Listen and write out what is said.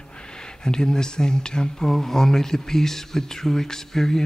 And in the same tempo, only the peace with true experience.